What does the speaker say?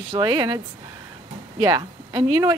Usually, and it's, yeah. And you know what?